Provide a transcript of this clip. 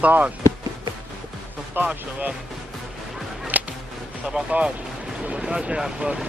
16 16 شباب، 17 17 يا عباس.